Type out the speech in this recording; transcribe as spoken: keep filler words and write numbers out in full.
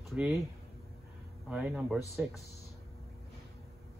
three ay number six.